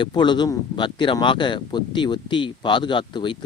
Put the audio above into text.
எப்பொழுதும் பத்திரமாக பொத்தி ஒத்தி பாதுகாத்து வைத்து.